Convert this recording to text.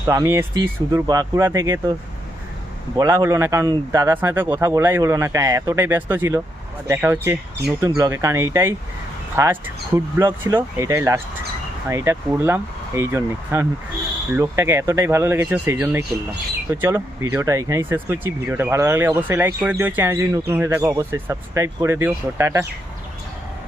তো আমি এসেছি সুদূর বাঁকুড়া থেকে, তো বলা হলো না, কারণ দাদার সঙ্গে তো কথা বলাই হলো না, কারণ এতটাই ব্যস্ত ছিল। দেখা হচ্ছে নতুন ব্লগে, কারণ এইটাই first food blog ছিল, এটাই লাস্ট। এটা করলাম এই জন্যে, কারণ লোকটাকে এতটাই ভালো লেগেছে সেই জন্যই করলাম। তো চলো ভিডিওটা এখানেই শেষ করছি। ভিডিওটা ভালো লাগলে অবশ্যই লাইক করে দিও, চ্যানেল যদি নতুন হয়ে থাকো অবশ্যই সাবস্ক্রাইব করে দিও। তো টাটা।